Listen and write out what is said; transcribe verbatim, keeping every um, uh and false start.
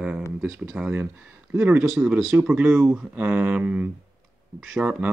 Um, this battalion. Literally just a little bit of super glue, um, sharp.